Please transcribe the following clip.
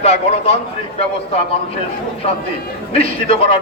গণতান্ত্রিক ব্যবস্থা, মানুষের সুখ শান্তি নিশ্চিত করার।